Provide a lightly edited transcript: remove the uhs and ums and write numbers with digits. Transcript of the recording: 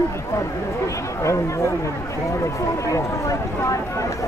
Only one.